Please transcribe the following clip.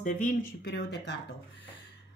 De vin și pireu de cartofi.